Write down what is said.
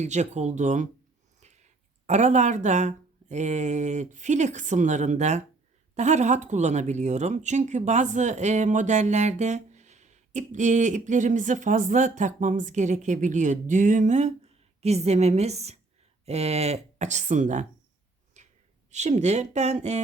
Olduğum aralarda file kısımlarında daha rahat kullanabiliyorum. Çünkü bazı modellerde iplerimizi fazla takmamız gerekebiliyor. Düğümü gizlememiz açısından. Şimdi ben